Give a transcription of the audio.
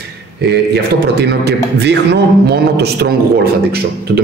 Γι' αυτό προτείνω και δείχνω μόνο το strong wall θα δείξω. Το